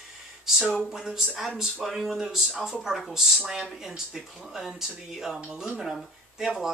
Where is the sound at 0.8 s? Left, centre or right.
Centre.